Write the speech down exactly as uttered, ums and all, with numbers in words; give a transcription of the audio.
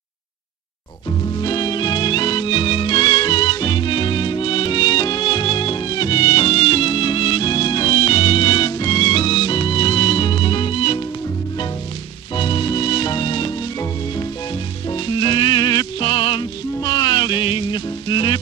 Lips unsmiling, lips.